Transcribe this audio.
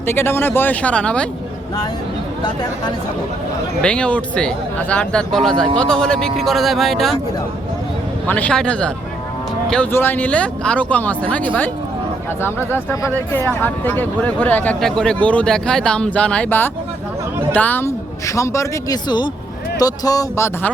থেকে এটা মনে হয় বয়স সারা না ভাই? না, ভেঙে উঠছে। আচ্ছা, 8 দাঁত বলা যায়। কত হলে বিক্রি করা যায় ভাই এটা? মানে 60,000। কেউ জোড়ায় নিলে আরো কম আছে নাকি ভাই? আচ্ছা, আমরা জাস্ট আপনাদেরকে হাট থেকে ঘুরে ঘুরে এক একটা করে গরু দেখাই, দাম জানাই বা দাম সম্পর্কে কিছু তথ্য বা ধারণা।